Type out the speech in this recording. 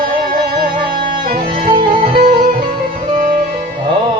(no speech)